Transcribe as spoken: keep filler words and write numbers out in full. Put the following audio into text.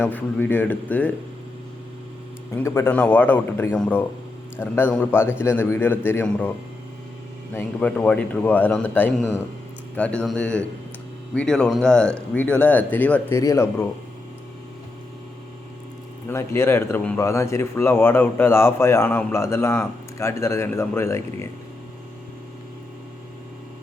Full video எடுத்து incubator நான் ஓட விட்டுட்ருக்கேன் ப்ரோ. ரெண்டாவது உங்களுக்கு பார்க்கச்சில இந்த வீடியோவில் தெரியும் ப்ரோ, நான் இன்குபேட்டர் ஓடிட்டுருக்கோம். அதில் வந்து டைம் காட்டியது வந்து வீடியோவில் ஒழுங்காக வீடியோவில் தெளிவாக தெரியலை ப்ரோ. இல்லைனா கிளியராக எடுத்துருப்போம் ப்ரோ. அதான் சரி ஃபுல்லாக ஓட விட்டு அது ஆஃப் ஆகி ஆன் ஆகும்ல, அதெல்லாம் காட்டி தரதுக்காண்டி தான் ப்ரோ இதாக்கியிருக்கேன்.